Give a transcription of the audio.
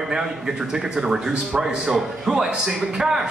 Now you can get your tickets at a reduced price. So who likes saving cash?